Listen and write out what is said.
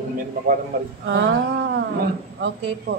Makuha ng Mari. Ah, okay po.